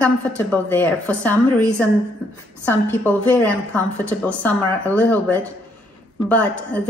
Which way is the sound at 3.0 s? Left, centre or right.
Centre.